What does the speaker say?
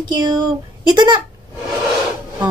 You. Dito na.